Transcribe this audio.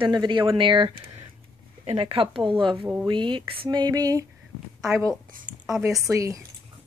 Done a video in there in a couple of weeks, maybe. I will obviously.